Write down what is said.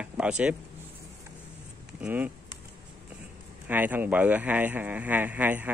Bao ship. Ừ. Hai thân bự, hai.